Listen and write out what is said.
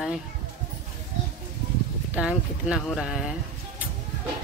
Time कितना हो रहा है?